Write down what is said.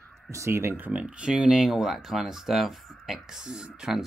Receive increment tuning, all that kind of stuff. X.